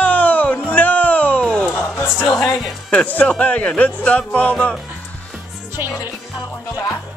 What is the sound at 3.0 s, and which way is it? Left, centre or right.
Speech, centre.